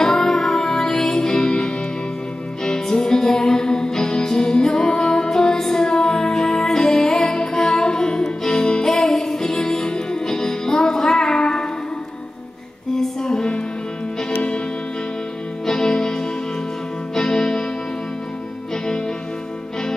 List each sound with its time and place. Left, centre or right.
0.0 s music: centre
12.9 s music: centre
15.6 s music: centre